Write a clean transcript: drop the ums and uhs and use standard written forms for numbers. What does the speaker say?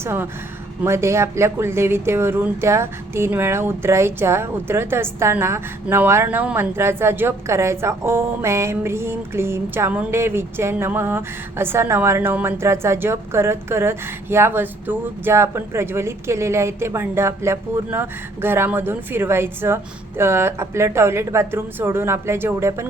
मध्ये आपल्या कुलदेवतेवरून त्या 3 वेळा उतरायच्या. उतरत असताना नवार्णव मंत्राचा जप करायचा. ओम ऐं ह्रीं क्लीं चामुंडे विच्चे नमः असा नवार्णव मंत्राचा जप करत करत ह्या वस्तू ज्या आपण प्रज्वलित केलेल्या आहेत ते भांडं आपल्या पूर्ण घरामधून फिरवायचं. आपलं टॉयलेट बाथरूम सोडून आपल्या जेवढ्या पण.